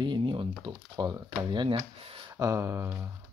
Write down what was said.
Ini untuk kalian ya.